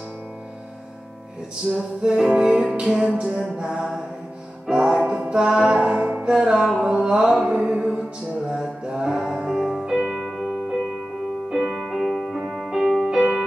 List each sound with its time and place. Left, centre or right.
2.0 s music: centre
2.9 s a sound: centre
4.6 s music: centre